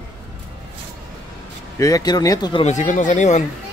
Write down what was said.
Yo ya quiero nietos, pero mis hijos no se animan.